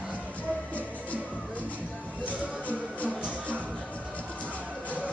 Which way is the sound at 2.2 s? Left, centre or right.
Left.